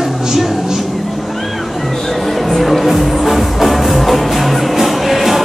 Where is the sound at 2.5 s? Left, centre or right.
Centre.